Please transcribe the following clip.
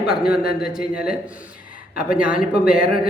പറഞ്ഞു വന്നതെന്താ വെച്ച് കഴിഞ്ഞാൽ, അപ്പം ഞാനിപ്പം വേറൊരു